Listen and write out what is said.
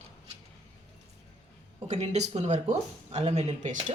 ఒక నిండు స్పూన్ వరకు అల్లం వెల్లుల్లి పేస్ట్.